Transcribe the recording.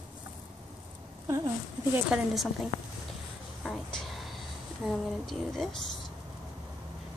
Uh-oh, I think I cut into something. Alright, and then I'm going to do this.